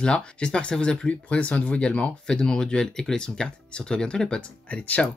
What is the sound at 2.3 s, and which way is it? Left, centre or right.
Speech, centre.